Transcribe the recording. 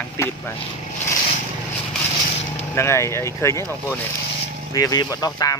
ងទៀបបាទហ្នឹងហើយ។ ហើយឃើញទេបងប្អូននេះ វាមកដោះតាម